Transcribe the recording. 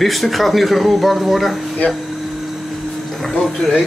Biefstuk gaat nu geroerbakt worden. Ja. Boter heet.